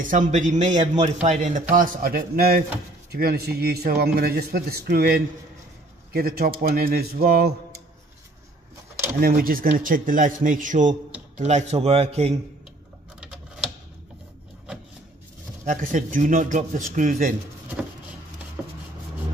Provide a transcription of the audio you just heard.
Somebody may have modified it in the past, I don't know, to be honest with you. So I'm going to just put the screw in, get the top one in as well, and then we're just going to check the lights, make sure the lights are working. Like I said, do not drop the screws in.